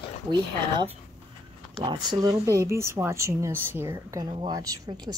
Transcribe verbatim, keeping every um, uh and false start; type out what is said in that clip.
We have lots of little babies watching us here. Gonna watch for the